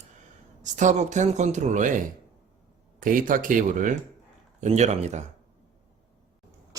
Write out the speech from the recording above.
스타북 10 컨트롤러에 데이터 케이블을 연결합니다.